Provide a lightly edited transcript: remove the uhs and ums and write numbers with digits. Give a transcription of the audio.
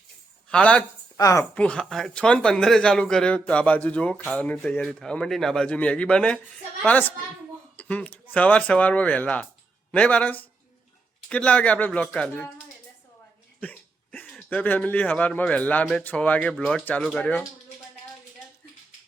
6:15 ચાલુ કર્યો. તો આ બાજુ જુઓ, ખાવાની તૈયારી થવા માંડી ને આ બાજુ મેગી બને. પારસ, સવાર સવારમાં વહેલા નહીં પારસ? કેટલા વાગે આપણે બ્લોગ ચાલુ? તો ફેમિલી, સવારમાં વહેલા અમે 6 વાગે બ્લોગ ચાલુ કર્યો.